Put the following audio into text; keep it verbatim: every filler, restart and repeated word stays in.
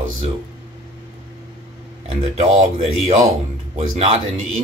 Zoo. And the dog that he owned was not an